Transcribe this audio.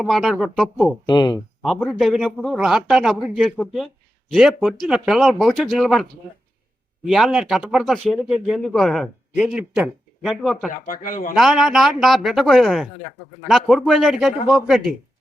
మాట్లాడుకో తప్పు. అభివృద్ధి అయినప్పుడు రాష్ట్రాన్ని అభివృద్ధి చేసుకుంటే రేపు పొద్దున పిల్లల భవిష్యత్తు నిలబడుతుంది. ఇవాళ నేను కష్టపడతాను, చేనుకి గేదెలు గేదెలు ఇప్పుతాను, గడ్డి కొడతాను. నా నా నా నా బిడ్డకు, నా కొడుకు వెళ్ళాడు గట్టి మోపు కట్టి.